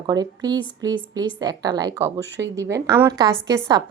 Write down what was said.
করে। Please please please একটা like অবশ্যই দিবেন, আমার কাজকে সাপোর্ট।